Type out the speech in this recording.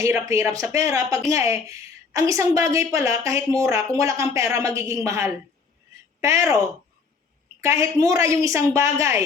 Hirap-hirap sa pera. Pag nga eh, ang isang bagay pala, kahit mura, kung wala kang pera, magiging mahal. Pero, kahit mura yung isang bagay,